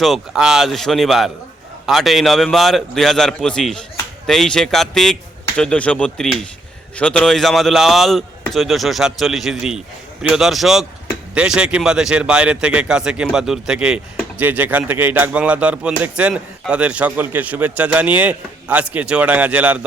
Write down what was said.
আজ শনিবার 8ই নভেম্বর 2025, 23শে কার্তিক 1432, 17ই জামাদুল আওয়াল 1447 হিজরি। প্রিয় দর্শক, দেশে কিংবা দেশের বাইরে থেকে, কাছে কিংবা দূর থেকে, যে যেখান থেকে এই ডাকবাংলা দর্পণ দেখছেন তাদের সকলকে শুভেচ্ছা জানিয়ে আজকে চুয়াডাঙ্গা জেলার।